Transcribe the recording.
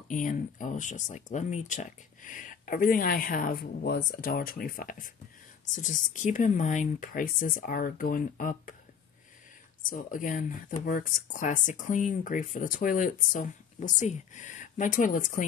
And I was just like, let me check. Everything I have was $1.25. So just keep in mind, prices are going up. So again, the Worx Classiclean, great for the toilet. So we'll see. My toilet's clean.